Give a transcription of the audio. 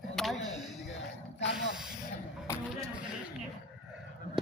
4 বল।